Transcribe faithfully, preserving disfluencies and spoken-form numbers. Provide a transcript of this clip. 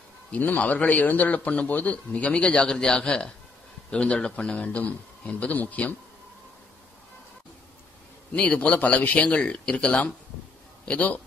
இன்னும் அவர்களை எழுந்தருள பண்ணும்போது மிக மிக ஜாகிரதையாக எழுந்தருள பண்ண வேண்டும் என்பது முக்கியம். இன்னும் இது போல பல விஷயங்கள் இருக்கலாம். ஏதோ.